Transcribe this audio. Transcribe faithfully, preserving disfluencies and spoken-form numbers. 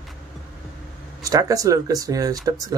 ஸ்டேர்கேஸில் இருக்க ஸ்டெப்ஸ்.